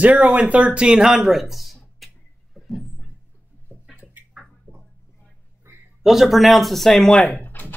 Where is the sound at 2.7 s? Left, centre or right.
Centre.